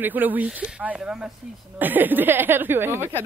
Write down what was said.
Hun er weak. Nej, lad være med at sige sådan noget. Det er du jo ikke. Hvorfor kan